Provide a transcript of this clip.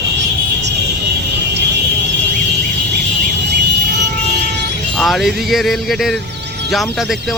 আর এদিকে রেলগেটের জামটা দেখতে।